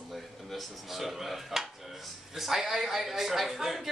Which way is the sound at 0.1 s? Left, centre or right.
Centre.